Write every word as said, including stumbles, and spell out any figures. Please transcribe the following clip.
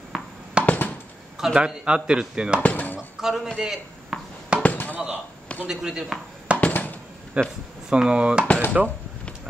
軽めで。だ合ってるっていうのはその軽めで球が飛んでくれてるかな。そのあれでしょ。